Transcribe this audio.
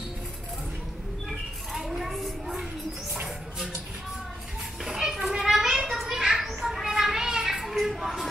Kameramen, tungguin aku, kameramen. Aku belum.